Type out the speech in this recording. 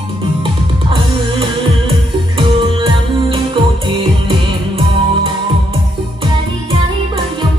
Anh thương lắm những câu chuyện hẹn hò. Trai gái bên dòng.